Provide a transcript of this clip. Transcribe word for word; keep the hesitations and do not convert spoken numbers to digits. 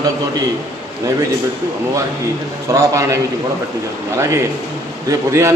తోటి నైవేద్యం పెడుతూ అమ్మవారికి సురాపాన నైవేద్యం కూడా పెట్టడం జరుగుతుంది. అలాగే రేపు ఉదయాన్నే.